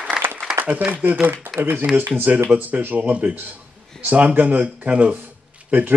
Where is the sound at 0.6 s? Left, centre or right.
Right.